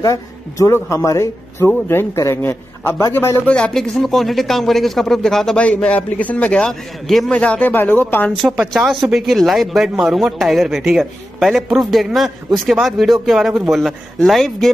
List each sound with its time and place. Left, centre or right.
0.0 s a man's voice: left
2.4 s a man's voice: left
3.4 s a man's voice: centre
3.7 s speech: centre
5.6 s a man's voice: centre
6.7 s speech: centre
7.3 s a man's voice: left
7.7 s speech: left
8.3 s speech: centre